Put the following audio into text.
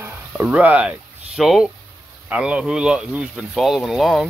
All right, so I don't know who's been following along.